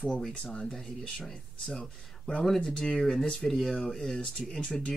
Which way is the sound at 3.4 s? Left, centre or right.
Centre.